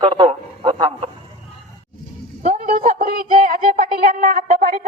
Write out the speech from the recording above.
करतो व थांबतो. 2 दिवसापूर्वी जे अजय पाटील यांना हद्दपारीचा.